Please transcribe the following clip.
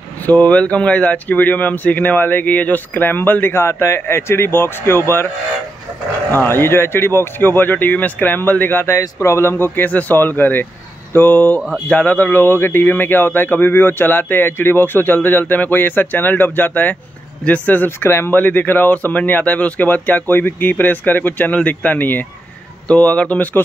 So welcome guys, आज की video में हम सीखने वाले हैं कि ये जो स्क्रैम्बल दिखाता है HD box के ऊपर, हाँ ये जो HD box के ऊपर जो टीवी में स्क्रैम्बल दिखाता है, इस प्रॉब्लम को कैसे सॉल्व करें। तो ज़्यादातर लोगों के टीवी में क्या होता है, कभी भी वो चलाते हैं HD box को, चलते चलते में कोई ऐसा चैनल डब जाता है जिससे सिर्फ स्क्रैम्बल ही दिख रहा हो और समझ नहीं आता है, फिर उसके बाद क्या कोई भी की प्रेस करे कुछ चैनल दिखता नहीं है। तो अगर तुम इसको